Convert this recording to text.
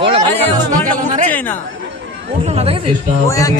আরে ওই মালটা উঠছেই না। উঠলো না, দেখেছিস? চেষ্টা।